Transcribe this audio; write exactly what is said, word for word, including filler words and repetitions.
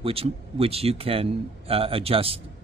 which, which you can uh, adjust.